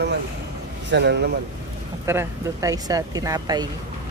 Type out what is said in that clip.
Naman. Isa na naman. Tara, doon tayo sa tinapay.